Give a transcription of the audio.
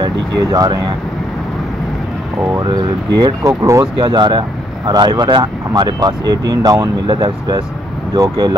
Ready किए जा रहे हैं और गेट को क्लोज़ किया जा रहा है। अराइवल है हमारे पास 18 डाउन मिल्लत एक्सप्रेस, जो कि।